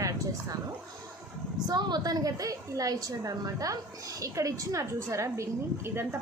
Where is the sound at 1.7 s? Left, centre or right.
Right.